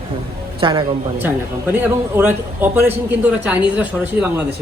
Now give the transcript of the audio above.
China company. China company, এবং ওরা operation কিন্তু ওরা চাইনিজরা সরাসরি বাংলাদেশে।